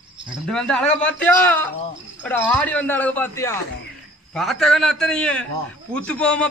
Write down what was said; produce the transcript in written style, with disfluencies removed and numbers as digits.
நடந்து வந்த அழக பாத்தியா? அட ஆடி வந்த அழக பாத்தியா? பார்த்தகன்னு அத்தனையும் பூத்து போவோமா.